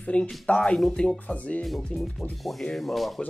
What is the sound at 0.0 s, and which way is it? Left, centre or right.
Speech, left.